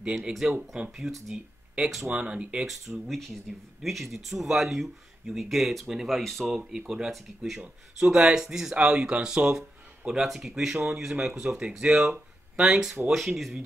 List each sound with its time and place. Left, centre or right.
0.3 s speech: centre
2.0 s speech: centre
2.6 s speech: centre
9.6 s a sound: centre
10.2 s speech: centre
13.1 s speech: centre